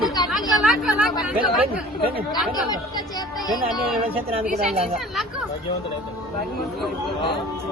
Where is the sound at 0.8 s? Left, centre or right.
Centre.